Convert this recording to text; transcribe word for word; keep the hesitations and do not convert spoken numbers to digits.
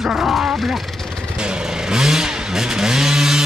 Misérable.